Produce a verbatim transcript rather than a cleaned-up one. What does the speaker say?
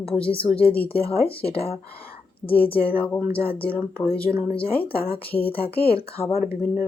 বুঝে সুঝে দিতে হয়, সেটা যে যেরকম যার যেরকম প্রয়োজন অনুযায়ী তারা খেয়ে থাকে। এর খাবার বিভিন্ন।